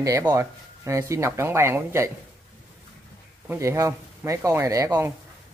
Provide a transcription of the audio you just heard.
Đẻ bò xin nọc trắng bàn của anh chị. Quý chị không? Mấy con này đẻ con.